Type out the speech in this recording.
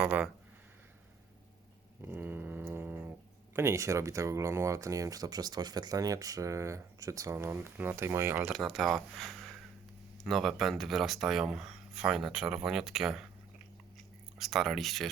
Mniej się robi tego glonu, ale to nie wiem, czy to przez to oświetlenie, czy co. No, na tej mojej Alternatea nowe pędy wyrastają, fajne, czerwoniutkie. Stare liście.